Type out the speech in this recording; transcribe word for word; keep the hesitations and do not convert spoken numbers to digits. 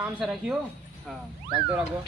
आराम से रखियो। हाँ। रख दो रख दो।